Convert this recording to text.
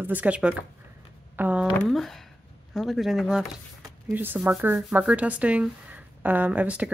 Of the sketchbook. I don't think there's anything left. Maybe just some marker testing. I have a sticker.